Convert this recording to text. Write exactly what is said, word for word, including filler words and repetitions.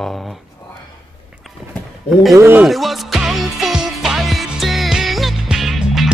오. Everybody was kung fu fighting.